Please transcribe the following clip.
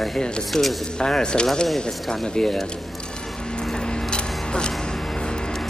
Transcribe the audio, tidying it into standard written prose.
I hear the sewers of Paris are lovely this time of year.